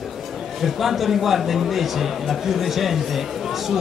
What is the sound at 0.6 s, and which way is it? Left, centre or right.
Speech, centre.